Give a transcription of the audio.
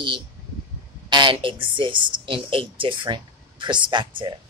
And exist in a different perspective.